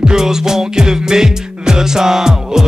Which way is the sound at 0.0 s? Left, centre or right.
Centre.